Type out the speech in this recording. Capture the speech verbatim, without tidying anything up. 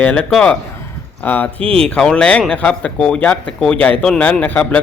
แล้วก็ อ่าที่เขาแล้งนะครับ ตะโกยักษ์ตะโกใหญ่ต้นนั้นนะครับแล้ว